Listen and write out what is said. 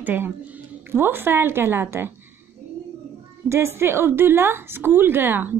हैं वो फ़ैल कहलाता है। जैसे अब्दुल्ला स्कूल गया।